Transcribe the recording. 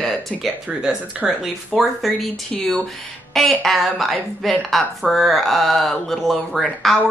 To get through this. It's currently 4:32 a.m. I've been up for a little over an hour.